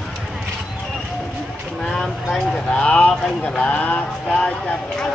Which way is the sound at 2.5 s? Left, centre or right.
Centre.